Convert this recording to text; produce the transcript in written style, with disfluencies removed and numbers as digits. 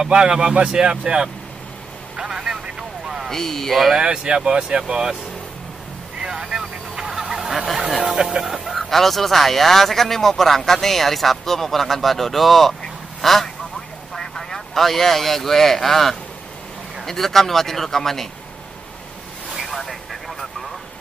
Apa, nggak apa-apa, siap, siap. Kan aneh lebih tua. Iya. Boleh, siap bos, siap bos. Iya, aneh lebih tua. Kalau usul saya kan nih mau berangkat nih hari Sabtu, mau berangkat Pak Dodo. Hah? Oh iya, gue. Ah. Ini direkam, dimatiin dulu rekaman nih. Gimana? Jadi menurut lu?